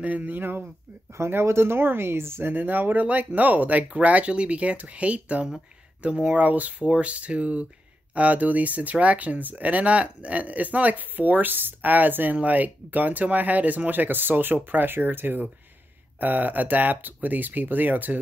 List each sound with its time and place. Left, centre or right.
0.0 s speech: right
1.1 s speech: right
2.5 s speech: right